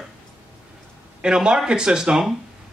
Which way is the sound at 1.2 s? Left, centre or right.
Centre.